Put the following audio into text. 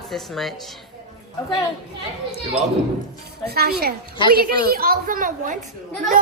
This much. Okay. You're welcome. Sasha, were you gonna eat all of them at once? No.